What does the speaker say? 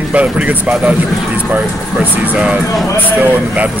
But a pretty good spot dodge on D's part. Of course, he's still in the bad